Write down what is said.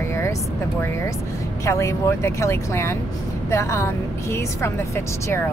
The Warriors, Kelly, the Kelly clan. He's from the Fitzgerald.